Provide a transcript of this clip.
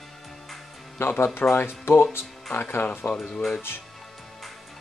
Not a bad price, but I can't afford his wage.